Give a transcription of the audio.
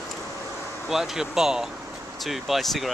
Well, actually a bar to buy cigarettes.